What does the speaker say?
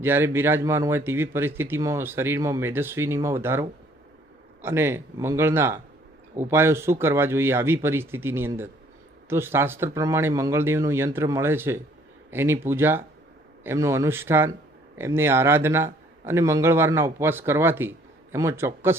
જ્યારે બિરાજમાન હોય તેવી પરિસ્થિતિમાં શરીરમાં મેદસ્વીનીમાં વધારો અને મંગળના ઉપાયો શું કરવા જોઈએ આવી પરિસ્થિતિની અંદર? તો શાસ્ત્ર પ્રમાણે મંગળદેવનું યંત્ર મળે છે, એની પૂજા, એમનું અનુષ્ઠાન, એમની આરાધના અને મંગળવારના ઉપવાસ કરવાથી એમાં ચોક્કસ.